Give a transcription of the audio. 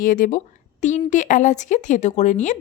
দিয়ে দেব 3টে এলাচকে থেতো করে নিয়ে।